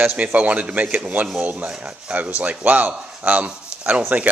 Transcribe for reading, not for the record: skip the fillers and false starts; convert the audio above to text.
Asked me if I wanted to make it in one mold, and I was like, wow, I don't think